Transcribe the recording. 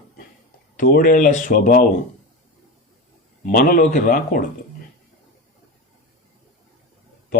తోడేళ్ల స్వభావం మనలోకి రాకూడదు.